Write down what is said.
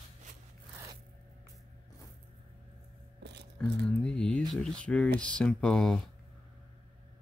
And then these are just very simple.